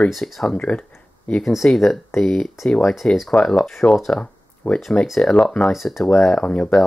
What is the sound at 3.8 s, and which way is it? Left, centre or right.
Speech, left.